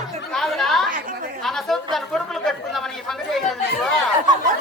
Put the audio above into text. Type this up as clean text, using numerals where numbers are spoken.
కాదురా, ఆ నసౌతు దాని కొడుకులు కట్టుకుందామని ఈ పంగ చేయలేదు నువ్వు.